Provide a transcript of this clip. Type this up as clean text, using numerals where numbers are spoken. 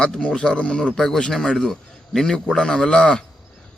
ಮತ್ತು 3300 ರೂಪಾಯಿ ಘೋಷಣೆ ಮಾಡಿದ್ವು. ನಿನ್ನೆ ಕೂಡ ನಾವೆಲ್ಲ.